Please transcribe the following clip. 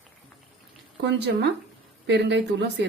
கொஞ்சமாக பெருங்காயத்தூளும்.